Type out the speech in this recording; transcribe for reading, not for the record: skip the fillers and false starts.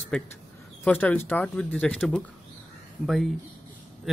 Aspect. First, I will start with the textbook by.